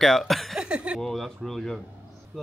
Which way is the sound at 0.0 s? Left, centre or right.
Centre.